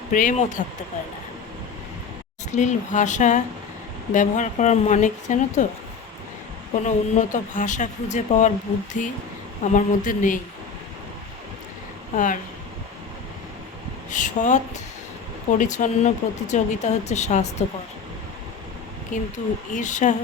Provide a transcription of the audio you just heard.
প্রেমও থাকতে পারে না। অশ্লীল ভাষা ব্যবহার করার মানে কি জানো তো? কোনো উন্নত ভাষা খুঁজে পাওয়ার বুদ্ধি আমার মধ্যে নেই। আর সৎ পরিচ্ছন্ন প্রতিযোগিতা হচ্ছে স্বাস্থ্যকর, কিন্তু ঈর্ষা।